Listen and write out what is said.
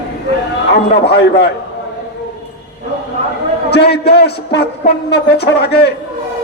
আমরা ভাই ভাই। যেই দেশ 55 বছর আগে।